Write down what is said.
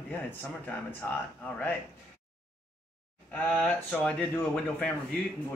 Yeah, it's summertime. It's hot. All right. So I did do a window fan review. You can go